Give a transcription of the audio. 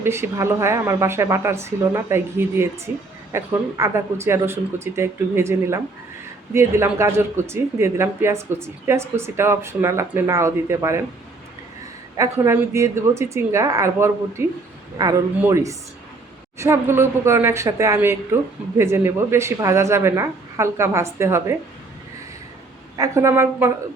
বেশি ভালো হয়। আমার বাসায় বাটার ছিল না, তাই ঘি দিয়েছি। এখন আদা কুচি আর রসুন কুচিটা একটু ভেজে নিলাম। দিয়ে দিলাম গাজর কুচি, দিয়ে দিলাম পেঁয়াজ কুচি। পেঁয়াজ কুচিটাও অপশনাল, আপনি নাও দিতে পারেন। এখন আমি দিয়ে দেবো চিচিঙ্গা আর বরবটি আর মরিচ। সবগুলো উপকরণ একসাথে আমি একটু ভেজে নেব। বেশি ভাজা যাবে না, হালকা ভাজতে হবে। এখন আমার